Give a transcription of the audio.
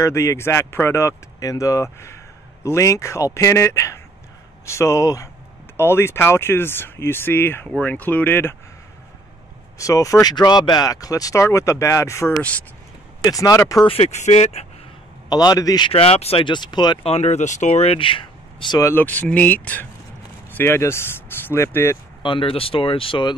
The exact product in the link, I'll pin it. So all these pouches you see were included. So first drawback, let's start with the bad first. It's not a perfect fit. A lot of these straps I just put under the storage so it looks neat. See, I just slipped it under the storage so it